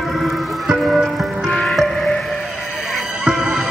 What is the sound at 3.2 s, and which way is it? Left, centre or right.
Music, centre.